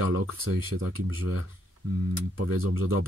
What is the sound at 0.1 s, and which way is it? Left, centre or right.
Speech, right.